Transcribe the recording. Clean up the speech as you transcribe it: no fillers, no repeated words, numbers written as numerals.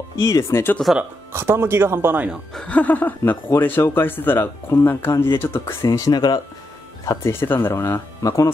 いいですね。ちょっとただ、傾きが半端ないな。まあここで紹介してたらこんな感じでちょっと苦戦しながら撮影してたんだろうな。まあこの